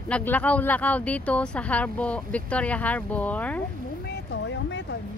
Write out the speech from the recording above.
Naglakaw-lakaw dito sa Harbor, Victoria Harbor. 冇孭袋，有孭袋唔。